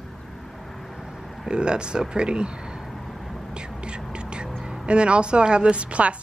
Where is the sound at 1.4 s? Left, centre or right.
Right.